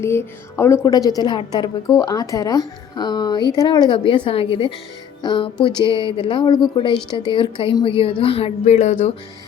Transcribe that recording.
ಅವಳು ಕೂಡ ಜೊತೇಲಿ ಹಾಡ್ತಾ ಇರಬೇಕು. ಆ ಥರ ಈ ಥರ ಅವ್ಳಿಗೆ ಅಭ್ಯಾಸ ಆಗಿದೆ. ಪೂಜೆ ಇದೆಲ್ಲ ಅವಳಿಗೂ ಕೂಡ ಇಷ್ಟ, ದೇವ್ರ ಕೈ ಮುಗಿಯೋದು, ಅಡ್ಡ ಬೀಳೋದು.